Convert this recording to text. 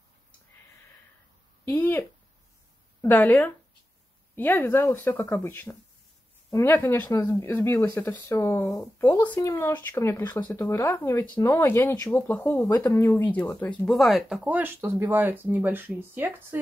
И далее я вязала все как обычно. У меня, конечно, сбилось это все полосы немножечко, мне пришлось это выравнивать, но я ничего плохого в этом не увидела. То есть бывает такое, что сбиваются небольшие секции.